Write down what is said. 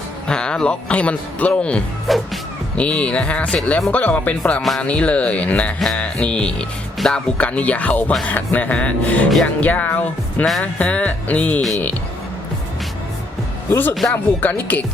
หาล็อกให้มันตรง นี่นะฮะ เสร็จแล้วมันก็จะออกมาเป็นประมาณนี้เลยนะฮะ นี่ด้ามพู่กันนี่ยาวมากนะฮะ อย่างยาวนะฮะ นี่ รู้สึกด้ามพู่กันนี่เกะ